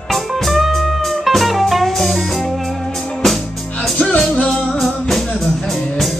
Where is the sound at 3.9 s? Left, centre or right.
Left.